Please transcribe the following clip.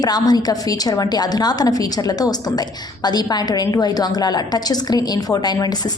ప్రామాణిక ఫీచర్ వంటి అధునాతన ఫీచర్లతో వస్తుంది. 10.25 అంగుళాల touch screen infotainment.